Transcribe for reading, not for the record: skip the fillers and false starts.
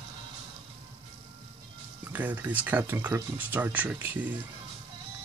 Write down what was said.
The guy that plays Captain Kirk in Star Trek, he